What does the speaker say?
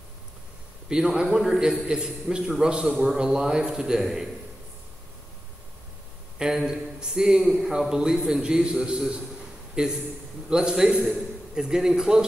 But you know, I wonder if Mr. Russell were alive today and seeing how belief in Jesus is, let's face it, is getting close.